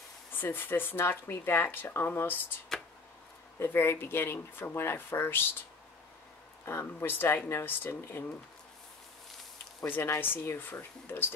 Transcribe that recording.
Since this knocked me back to almost the very beginning from when I first was diagnosed and was in ICU for those days.